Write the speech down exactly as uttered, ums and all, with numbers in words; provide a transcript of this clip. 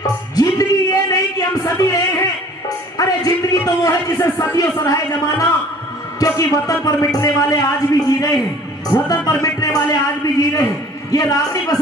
जिंदगी ये नहीं कि हम सभी रहे हैं, अरे जिंदगी तो वो है जिसे सदियों सराहे जमाना, क्योंकि वतन पर मिटने वाले आज भी जी रहे हैं, वतन पर मिटने वाले आज भी जी रहे हैं। ये रागनी।